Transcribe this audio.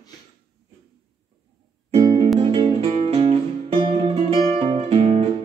(no speech)